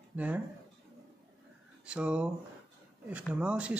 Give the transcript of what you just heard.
There. So if the mouse is